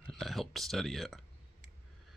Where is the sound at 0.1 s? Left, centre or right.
Centre.